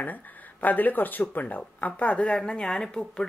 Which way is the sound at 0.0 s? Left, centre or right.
Left.